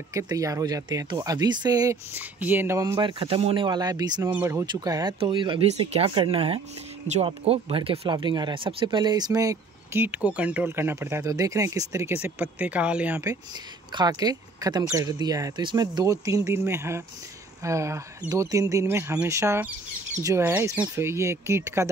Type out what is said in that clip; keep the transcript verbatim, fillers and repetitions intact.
के तैयार हो जाते हैं। तो अभी से ये नवंबर ख़त्म होने वाला है, बीस नवंबर हो चुका है। तो अभी से क्या करना है जो आपको भर के फ्लावरिंग आ रहा है, सबसे पहले इसमें कीट को कंट्रोल करना पड़ता है। तो देख रहे हैं किस तरीके से पत्ते का हाल यहाँ पे खा के ख़त्म कर दिया है। तो इसमें दो तीन दिन में हाँ दो तीन दिन में हमेशा जो है इसमें ये कीट का।